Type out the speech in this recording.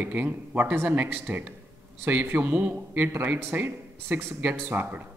What is the next state? So if you move it right side, 6 gets swapped.